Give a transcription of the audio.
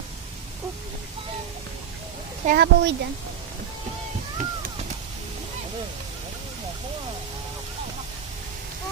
Saya hapa wijan.